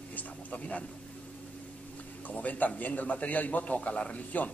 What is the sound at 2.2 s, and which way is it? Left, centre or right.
A man's voice, left.